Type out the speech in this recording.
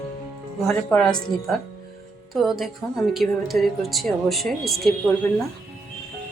ঘরে পরা স্লিপার। তো দেখুন আমি কিভাবে তৈরি করছি, অবশ্যই স্কিপ করবেন না।